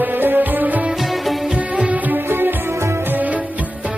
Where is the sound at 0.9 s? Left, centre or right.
Centre.